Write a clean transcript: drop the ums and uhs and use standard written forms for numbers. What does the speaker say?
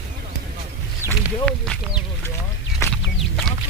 నువ్వేమో చేసుకున్నావు.